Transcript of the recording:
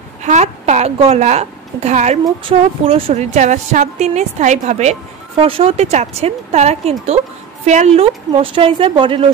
হাত, পা, গলা, ঘাড়, মুখ সহ পুরো শরীর যারা 7 দিনে স্থায়ীভাবে ফর্সা হতে চাচ্ছেন তারা কিন্তু fair look moisturiser body.